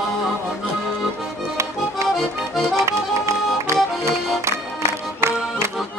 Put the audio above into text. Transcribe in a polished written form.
(no speech)